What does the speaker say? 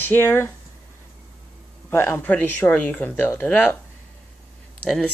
Here, but I'm pretty sure you can build it up. And this